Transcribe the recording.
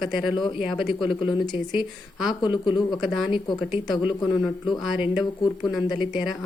తెరలో 50 కొలుకులను చేసి ఆ కొలుకులు ఒకదానికొకటి తగులుకొనున్నట్లు ఆ రెండవ కూర్పునందలి తెర.